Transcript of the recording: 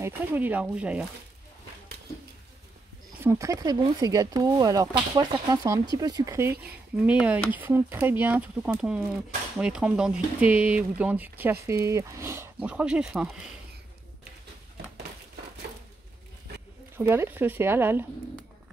Elle est très jolie la rouge d'ailleurs. Ils sont très très bons ces gâteaux. Alors parfois certains sont un petit peu sucrés, mais ils fondent très bien, surtout quand on les trempe dans du thé ou dans du café. Bon, je crois que j'ai faim. Regardez parce que c'est halal.